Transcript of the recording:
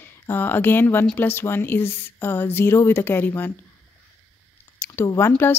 Again 1 plus 1 is 0 with a carry 1। तो 1 plus